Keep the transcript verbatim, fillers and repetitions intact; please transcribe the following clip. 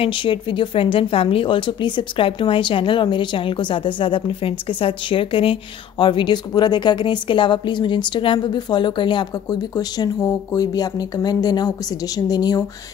And share with your friends and family. Also please subscribe to my channel और मेरे channel को ज़्यादा से ज़्यादा अपने फ्रेंड्स के साथ शेयर करें और वीडियोस को पूरा देखा करें। इसके अलावा प्लीज़ मुझे इंस्टाग्राम पर भी फॉलो कर लें। आपका कोई भी क्वेश्चन हो, कोई भी आपने कमेंट देना हो, कोई सजेशन देनी हो।